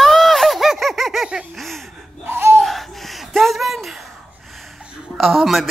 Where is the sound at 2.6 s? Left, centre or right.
Centre.